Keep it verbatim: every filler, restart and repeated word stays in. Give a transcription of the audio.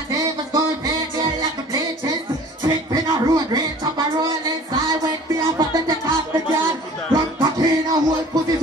Davis go pay there like a bleaching. Drink in a road, range up a roll inside when me up at the take off the yard. Rum cocaine a whole pussy.